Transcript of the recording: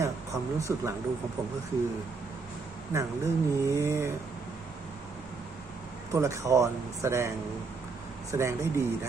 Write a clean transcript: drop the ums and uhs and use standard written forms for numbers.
ความรู้สึกหลังดูของผมก็คือ หนังเรื่องนี้ ตัวละครแสดงได้ดีนะ